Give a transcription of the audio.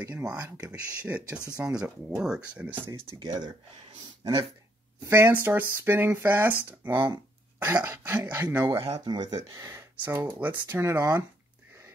Like, you know what, I don't give a shit, just as long as it works and it stays together. And if fan starts spinning fast, well, I know what happened with it. So let's turn it on.